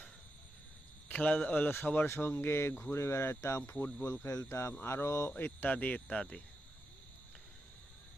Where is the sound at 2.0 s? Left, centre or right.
Left.